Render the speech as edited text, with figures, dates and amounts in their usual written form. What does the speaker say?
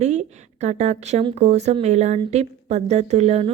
కటాక్షం కోసం ఎలాంటి పద్ధతులను.